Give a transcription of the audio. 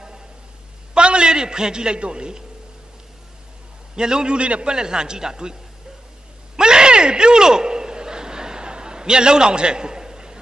ပန်းကလေးတွေဖင်ကြည့်လိုက်တော့လေ မျက်လုံးပြူးလေးနဲ့ပက်လက်လှန်ကြည့်တာတွေ့မလေးပြူးလို့ မျက်လုံးတောင်ထဲ။